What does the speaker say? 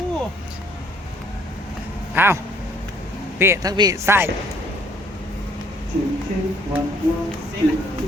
เอาพี่ทั้งพี่ใส่